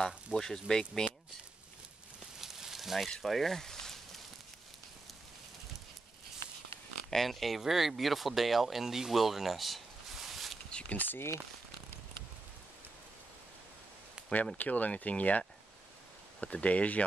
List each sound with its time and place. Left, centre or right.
0.0 s speech: centre
2.4 s a sound: centre
3.1 s speech: centre
7.1 s speech: centre
10.7 s a sound: left
11.0 s speech: left
14.6 s speech: left